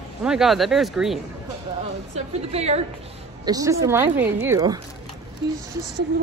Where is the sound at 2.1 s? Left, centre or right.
Centre.